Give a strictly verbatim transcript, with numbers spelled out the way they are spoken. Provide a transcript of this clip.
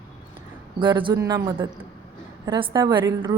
गरजूंना मदत. रस्त्यावरील.